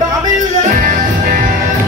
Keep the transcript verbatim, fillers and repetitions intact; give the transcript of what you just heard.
I'm in love.